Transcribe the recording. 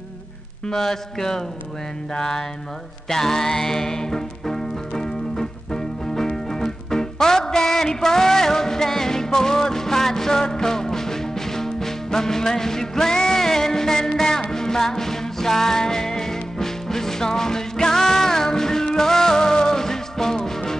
Must go and I must die. Oh, Danny boy, the pipes are calling from glen to glen and down the mountainside. The summer's gone, the rose is falling.